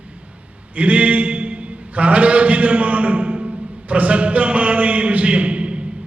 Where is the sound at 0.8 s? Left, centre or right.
Right.